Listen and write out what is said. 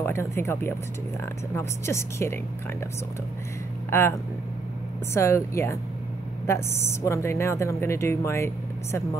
I don't think I'll be able to do that. And I was just kidding, kind of, sort of. So yeah, that's what I'm doing now. Then I'm going to do my 7